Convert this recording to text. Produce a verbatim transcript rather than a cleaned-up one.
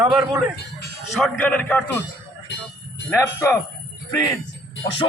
Rubber bullet, শটগানের কার্তুজ, laptop, fridge. অসংখ্য।